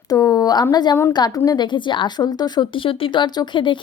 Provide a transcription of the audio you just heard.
তো আমরা যেমন কার্টুনে দেখেছি, আসল তো সত্যি সত্যি তো আর চোখে দেখি।